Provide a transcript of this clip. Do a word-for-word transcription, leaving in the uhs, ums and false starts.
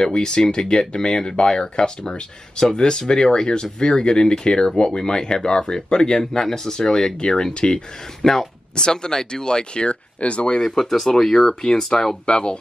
That we seem to get demanded by our customers. So this video right here is a very good indicator of what we might have to offer you. But again, not necessarily a guarantee. Now, something I do like here is the way they put this little European style bevel.